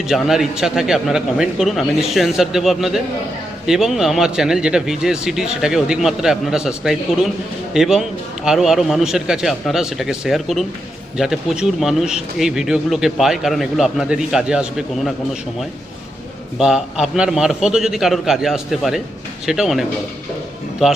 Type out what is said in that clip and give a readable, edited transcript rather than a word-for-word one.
জানার ইচ্ছা থাকে আপনারা কমেন্ট করুন, আমি নিশ্চয়ই অ্যান্সার দেবো আপনাদের। এবং আমার চ্যানেল যেটা ভিজে সিটি, সেটাকে অধিক মাত্রায় আপনারা সাবস্ক্রাইব করুন এবং আরও আরও মানুষের কাছে আপনারা সেটাকে শেয়ার করুন, যাতে প্রচুর মানুষ এই ভিডিওগুলোকে পায়, কারণ এগুলো আপনাদেরই কাজে আসবে কোনো না কোনো সময়, বা আপনার মারফতও যদি কারোর কাজে আসতে পারে সেটাও অনেক বড়। তো।